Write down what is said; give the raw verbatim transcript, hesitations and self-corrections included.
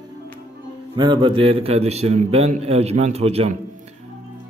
Merhaba değerli kardeşlerim, ben Ercüment Hocam.